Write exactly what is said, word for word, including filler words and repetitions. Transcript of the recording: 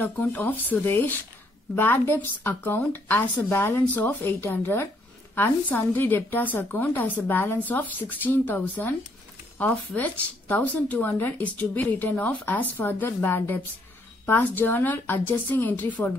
Account of Suresh, bad debts account has a balance of eight hundred and sundry debtors account has a balance of sixteen thousand, of which thousand two hundred is to be written off as further bad debts. Pass journal adjusting entry for.